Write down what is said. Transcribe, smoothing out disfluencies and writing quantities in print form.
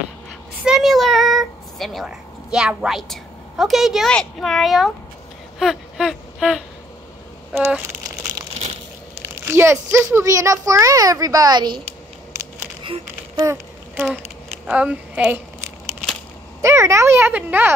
Similar. Similar. Yeah, right. Okay, do it, Mario. Yes, this will be enough for everybody. Hey. There, now we have enough.